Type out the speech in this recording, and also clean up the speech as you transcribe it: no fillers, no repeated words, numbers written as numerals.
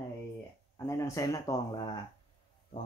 Này anh em đang xem nó toàn là.